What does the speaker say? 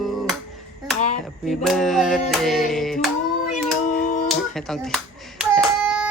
Happy birthday to you. ไม่ต้องติ